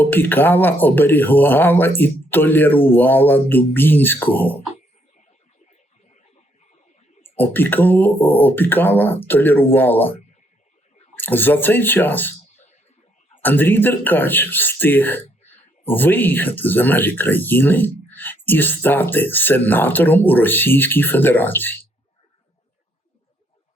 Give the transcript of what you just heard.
Опікала, оберігала і толерувала Дубінського. Опікала, толерувала. За цей час Андрій Деркач встиг виїхати за межі країни і стати сенатором у Російській Федерації.